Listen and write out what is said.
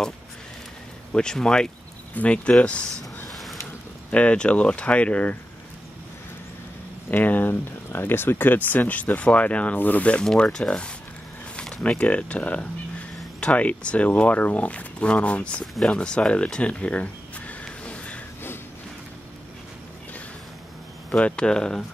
Which might make this edge a little tighter, and I guess we could cinch the fly down a little bit more to make it tight so water won't run on down the side of the tent here. But